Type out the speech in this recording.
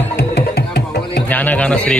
ಜ್ಞಾನಗಾನ Shri.